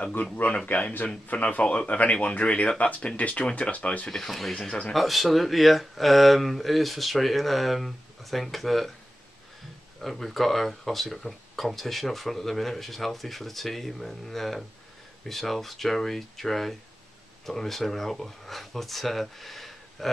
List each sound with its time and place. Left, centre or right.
0.1 s speech: left
4.1 s speech: centre
9.9 s speech: centre